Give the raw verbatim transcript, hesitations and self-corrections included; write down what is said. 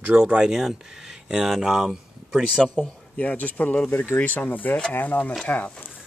Drilled right in, and um, pretty simple. Yeah, just put a little bit of grease on the bit and on the tap.